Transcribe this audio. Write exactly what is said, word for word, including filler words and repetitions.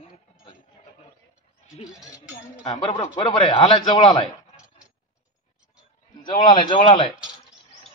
हा, बरोबर बरोबर आहे. आलाय, जवळ आलाय, जवळ आलाय, जवळ आलाय.